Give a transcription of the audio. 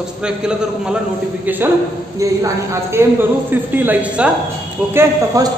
Subscribe केलं तर तुम्हाला नोटिफिकेशन येईल. आणि आज एम करू 50 लाईक्सचा. ओके, तर फर्स्ट.